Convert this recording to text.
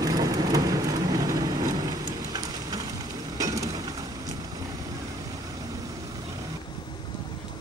(no speech)